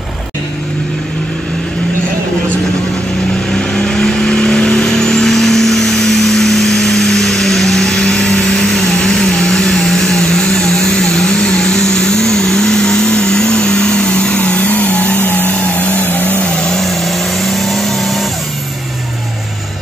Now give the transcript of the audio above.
(no speech)